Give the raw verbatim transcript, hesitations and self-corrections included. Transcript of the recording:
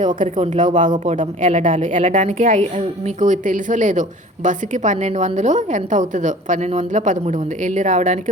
ఒకరికి ఒంట్లో బాగోపోవడం, వెళ్ళడాలు వెళ్ళడానికి మీకు తెలుసో లేదో బస్సుకి పన్నెండు వందలు ఎంత అవుతుందో, పన్నెండు వందలు పదమూడు వందలు వెళ్ళి రావడానికి.